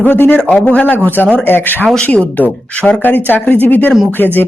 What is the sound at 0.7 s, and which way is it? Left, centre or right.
Speech, left.